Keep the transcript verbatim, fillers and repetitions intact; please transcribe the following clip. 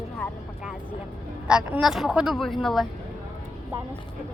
Дуже гарно показує. Так, нас, походу, вигнали. Да, нас.